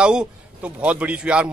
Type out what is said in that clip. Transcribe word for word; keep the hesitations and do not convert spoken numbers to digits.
तो बहुत बड़ी यार।